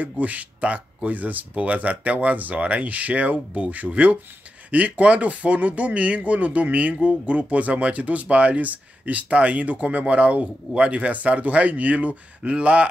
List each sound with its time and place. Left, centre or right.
0.0 s speech: right